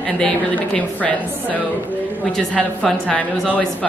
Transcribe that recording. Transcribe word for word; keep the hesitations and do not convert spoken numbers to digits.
And they really became friends. So we just had a fun time. It was always fun.